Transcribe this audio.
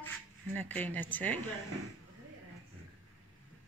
هنا كاينه تاي.